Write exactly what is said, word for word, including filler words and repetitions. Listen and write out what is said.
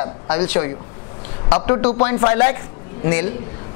I will show you. Up to two point five lakh nil.